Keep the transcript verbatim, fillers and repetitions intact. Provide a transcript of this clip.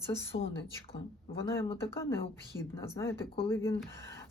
Це сонечко. Вона йому така необхідна. Знаєте, коли він